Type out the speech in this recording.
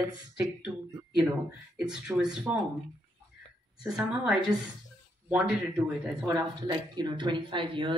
Let's stick to, its truest form. So somehow I just wanted to do it. I thought after like, 25 years.